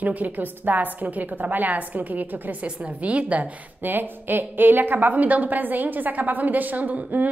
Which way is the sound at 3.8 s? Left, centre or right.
Right.